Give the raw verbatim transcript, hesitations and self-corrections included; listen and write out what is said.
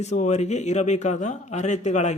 ಇರಬೇಕಾದ ಅರ್ಹತೆಗಳಾಗಿವೆ.